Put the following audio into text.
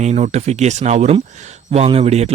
நோட்டிஃபிகேஷனாக வரும். வாங்க வீடியோ.